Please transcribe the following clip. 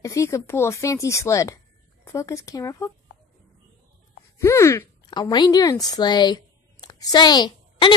If he could pull a fancy sled. Focus, camera, focus. A reindeer and sleigh. Say,